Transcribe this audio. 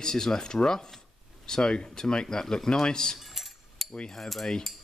This is left rough, so to make that look nice, we have a